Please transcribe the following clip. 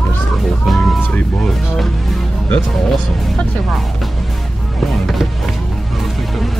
That's the whole thing. It's $8. That's awesome. Tootsie Roll. I want a good puzzle. I don't think that.